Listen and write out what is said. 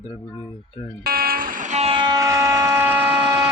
Video trend.